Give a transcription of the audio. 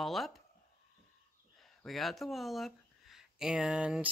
Wall up. We got the wall up, and